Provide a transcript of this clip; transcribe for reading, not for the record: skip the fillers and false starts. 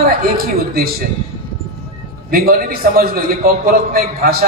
एक ही उद्देश्य है। बंगाली भी समझ लो, ये कोकबोरोक में एक भाषा।